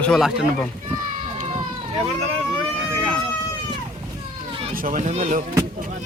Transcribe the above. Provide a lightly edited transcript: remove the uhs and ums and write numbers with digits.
সবাই লাস্টে নেবো। সবাই নেমে লোক।